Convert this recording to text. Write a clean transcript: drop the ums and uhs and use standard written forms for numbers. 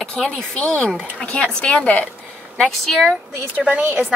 A candy fiend. I can't stand it. Next year, the Easter Bunny is